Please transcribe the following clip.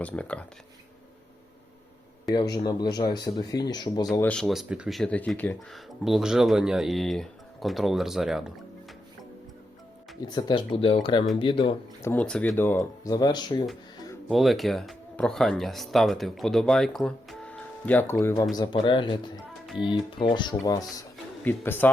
Розмикати. Я вже наближаюся до фінішу, бо залишилось підключити тільки блок живлення і контролер заряду. І це теж буде окремим відео, тому це відео завершую. Велике прохання ставити вподобайку. Дякую вам за перегляд і прошу вас підписатися.